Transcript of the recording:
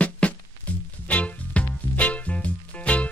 (no speech)